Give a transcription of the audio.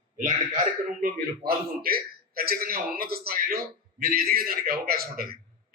ఇలాంటి కార్యక్రమంలో మీరు పాల్గొంటే ఖచ్చితంగా ఉన్నత స్థాయిలో మీరు ఎదిగేదానికి అవకాశం ఉంటుంది.